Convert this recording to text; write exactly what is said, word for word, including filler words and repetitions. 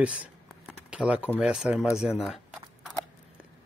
Que ela começa a armazenar.